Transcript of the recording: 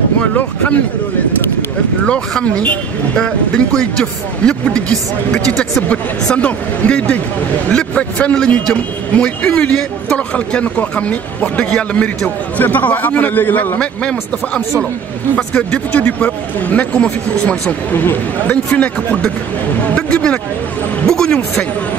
Mooy loo xam ni dañ koy jëf, ñëpp di gis, nga ci teg sa bët, sa nopp ngay dégg lépp rek. Fenn la ñuy jëm, mooy humilier, toroxal kenn koo xam ni wax dëgg Yàlla mérité wu. Seen taxawaay après léegi lan la? Mais mas dafa am solo, parce que député du peuple nekkuma fi pour Ousmane Sonko. Dañ fi nekk pour dëgg. Dëgg bi nag bëgguñu mu feeñ.